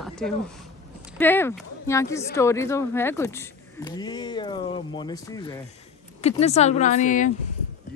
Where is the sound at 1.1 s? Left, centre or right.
Centre.